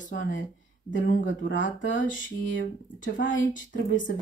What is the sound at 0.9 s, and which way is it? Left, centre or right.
Speech, left.